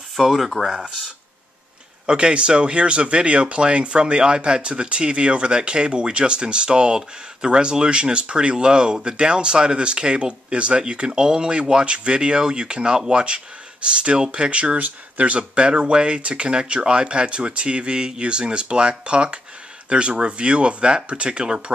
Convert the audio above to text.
Photographs. Okay, so here's a video playing from the iPad to the TV over that cable we just installed. The resolution is pretty low. The downside of this cable is that you can only watch video. You cannot watch still pictures. There's a better way to connect your iPad to a TV using this black puck. There's a review of that particular